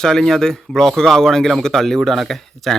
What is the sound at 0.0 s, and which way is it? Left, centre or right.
A man's voice, centre.